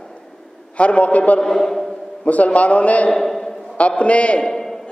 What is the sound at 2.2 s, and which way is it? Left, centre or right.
Speech, left.